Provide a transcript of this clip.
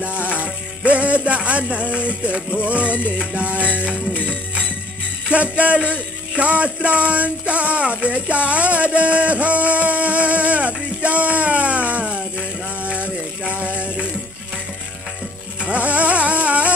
वेद अनंत बोलला. सकल शास्त्रांचा विचार हा विचार हा विचार.